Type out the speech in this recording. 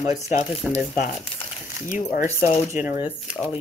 Much stuff is in this box. You are so generous, all of